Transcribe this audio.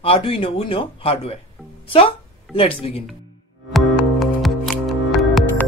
Arduino Uno hardware. So let's begin.